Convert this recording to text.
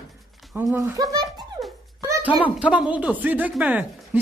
Allah. Kapattın mı? Tamam tamam oldu. Suyu dökme.